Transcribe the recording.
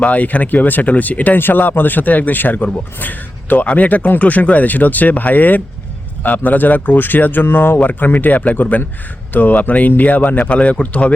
বা এখানে কীভাবে সেটেল হয়েছি, এটা ইনশাল্লাহ আপনাদের সাথে একদিন শেয়ার করব। তো আমি একটা কনক্লুশন করে দিই, সেটা হচ্ছে ভাইয়ে আপনারা যারা ক্রোয়েশিয়ার জন্য ওয়ার্ক পারমিটে অ্যাপ্লাই করবেন, তো আপনারা ইন্ডিয়া বা নেপালে করতে হবে।